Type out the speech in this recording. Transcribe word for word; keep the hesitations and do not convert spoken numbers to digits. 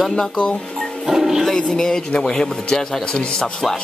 Gun Knuckle, Blazing Edge, and then we're gonna hit him with a Jet Attack as soon as he stops flashing.